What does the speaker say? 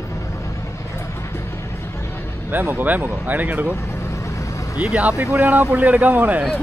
വേമോക്കോ വേമോക്കോ, അയാളേക്ക് എടുക്കും. ഈ ഗ്യാപ്പിൽ കൂടിയാണ് ആ പുള്ളി എടുക്കാൻ പോണേ.